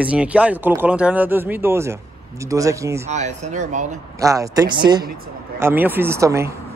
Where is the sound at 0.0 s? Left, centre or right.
Centre.